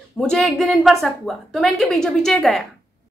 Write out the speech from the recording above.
मुझे एक दिन इन पर शक हुआ तो मैं इनके पीछे पीछे गया।